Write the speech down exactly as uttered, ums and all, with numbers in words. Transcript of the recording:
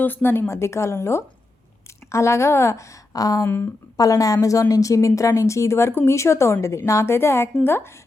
చూస్తున్నాను ఈ మధ్యకాలంలో. అలాగా పలానా అమెజాన్ నుంచి, మింత్రా నుంచి, ఇదివరకు మీషోతో ఉండేది. నాకైతే ఏకంగా.